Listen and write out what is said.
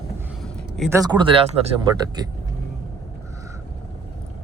इथंच कुठंतरी असणार 100%.